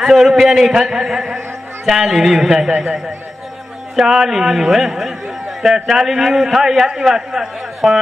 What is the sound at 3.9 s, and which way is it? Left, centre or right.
A man's voice, centre.